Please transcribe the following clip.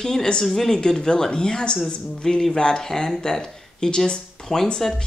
Peen is a really good villain. He has this really rad hand that he just points at